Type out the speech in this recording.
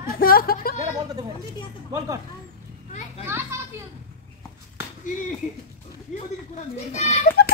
বল কর। বল কর।